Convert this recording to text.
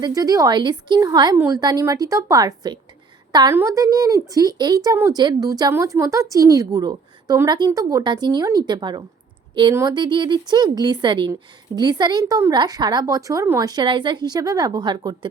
যদি oily skin হয়, মুলতানি মাটি তো পারফেক্ট। তার মধ্যে নিয়ে নিচ্ছি এই চামচের 2 চামচ মতো চিনির গুঁড়ো। তোমরা কিন্তু গোটা চিনিও নিতে পারো। এর মধ্যে দিয়ে দিচ্ছি গ্লিসারিন। গ্লিসারিন তোমরা সারা বছর ময়শ্চারাইজার হিসেবে ব্যবহার করতে।